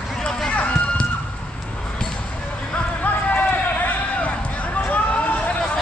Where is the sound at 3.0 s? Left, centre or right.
Left.